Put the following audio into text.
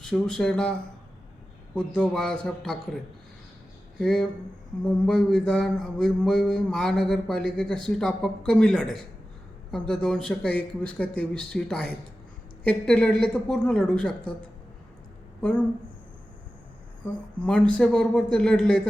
शिवसेना उद्धव बाळासाहेब ठाकरे हे मुंबई महानगरपालिकेच्या सीट आपोआप कमी लढेल. समजा 200 का 21 का 23 सीट आहेत, एकटे लढले तर पूर्ण लढू शकतात, पण मनसेबरोबर ते लढले तर.